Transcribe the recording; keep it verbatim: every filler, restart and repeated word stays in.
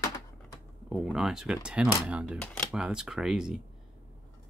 Oh, nice. We got a ten on the Houndoom. Wow, that's crazy.